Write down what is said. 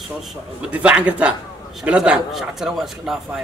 Soo socdo. Ma difaacan kartaa biladan? Shactira waa iska dhaafaya.